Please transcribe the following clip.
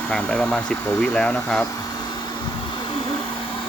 ผ่านไปประมาณ 10 กว่าวิแล้วนะครับ